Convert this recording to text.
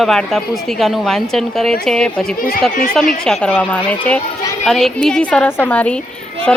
વાર્તા પુસ્તિકાનું વાંચન કરે છે, પછી પુસ્તકની સમીક્ષા કરવામાં આવે છે. અને એક બીજી સરસ અમારી.